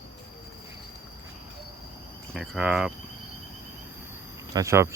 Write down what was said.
นี่ครับ ถ้าชอบ